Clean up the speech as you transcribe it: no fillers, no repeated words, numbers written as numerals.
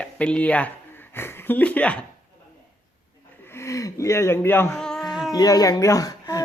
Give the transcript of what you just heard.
ไปเลีย เลีย เลียอย่างเดียว เลียอย่างเดียว